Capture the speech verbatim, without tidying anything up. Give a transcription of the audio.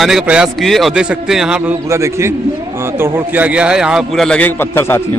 आने का प्रयास किए और देख सकते हैं यहाँ पर पूरा देखिए तोड़फोड़ किया गया है, यहाँ पूरा लगे पत्थर साथियों।